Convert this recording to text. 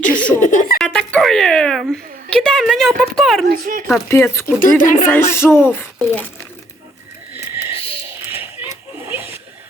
Чи що? Атакуємо! Кидаємо на нього попкорн! Капець, куди він зайшов?